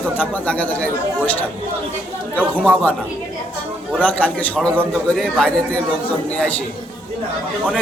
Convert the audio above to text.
থাকবা, জায়গায় জায়গায় বসে থাকবে, কেউ ঘুমাবা না। ওরা কালকে ষড়যন্ত্র করে বাইরেতে লোকজন নিয়ে আসে অনেক।